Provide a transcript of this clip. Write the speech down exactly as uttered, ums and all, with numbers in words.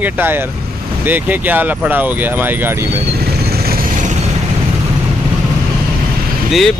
Tyre. देखें क्या लफड़ा हो गया हमारी गाड़ी में। दीप।